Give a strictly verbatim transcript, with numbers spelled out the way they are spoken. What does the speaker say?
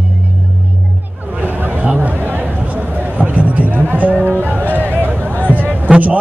हाँ, आप कहना चाहेंगे कुछ? कुछ और?